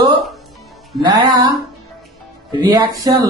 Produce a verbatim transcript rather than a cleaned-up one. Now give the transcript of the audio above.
तो नया रिएक्शन।